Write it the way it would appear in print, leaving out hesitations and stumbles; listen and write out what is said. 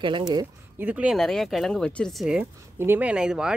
கிழங்கு இதுக்குள்ளேயே நிறையா கிழங்கு வச்சிருச்சு. இனிமேல் நான் இது வாடி.